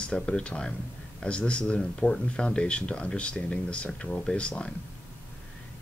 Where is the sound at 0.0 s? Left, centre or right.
Centre.